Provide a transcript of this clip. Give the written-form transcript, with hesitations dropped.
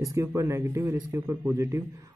इसके ऊपर नेगेटिव और इसके ऊपर पॉजिटिव।